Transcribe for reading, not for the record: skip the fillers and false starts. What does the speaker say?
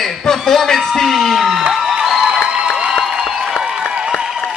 Performance Team.